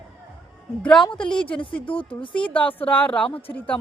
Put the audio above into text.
ಗ್ರಾಮದಲ್ಲಿ ಜನಿಸಿದ್ದು ತುಳಸಿದಾಸರ ರಾಮಚರಿತ.